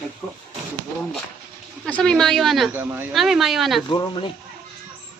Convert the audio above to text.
Nagko, buburon ba? Asa may mayo ana? Ah, may mayo ana. Buburon man eh.